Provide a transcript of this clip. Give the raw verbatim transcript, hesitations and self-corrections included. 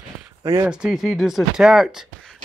I guess T T just attacked.